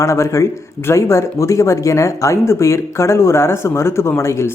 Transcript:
மாணவர்கள், டிரைவர், முதியவர் என 5 பேர் கடலூர் அரசு மருத்துவமனையில்.